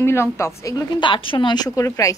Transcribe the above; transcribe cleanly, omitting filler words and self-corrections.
Long tops, এগুলো কিন্তু 800-900 করে প্রাইস।